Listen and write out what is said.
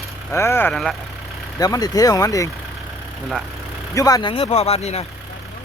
เออนั่นละ เดี๋ยวมันติเทของมันเอง นั่นละอยู่บ้านหยังเงื้อพ่อบ้านนี้นะ